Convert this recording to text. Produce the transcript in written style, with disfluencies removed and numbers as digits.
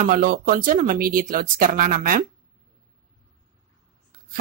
நம்ம லோ கொஞ்சம் நம்ம மீடியத்தில் வச்சுக்கிறலாம் நம்ம.